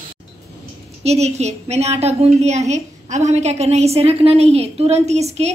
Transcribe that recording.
ये देखिए मैंने आटा गूंद लिया है। अब हमें क्या करना है, इसे रखना नहीं है, तुरंत ही इसके।